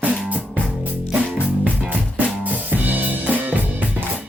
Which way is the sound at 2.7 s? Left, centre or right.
Right.